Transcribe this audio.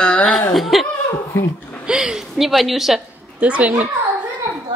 Не Ванюша, ты своими.